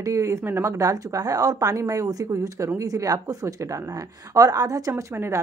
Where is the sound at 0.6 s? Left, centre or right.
Right.